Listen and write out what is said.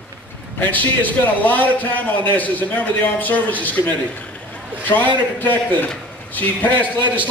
And she has spent a lot of time on this as a member of the Armed Services Committee, trying to protect them. She passed legislation.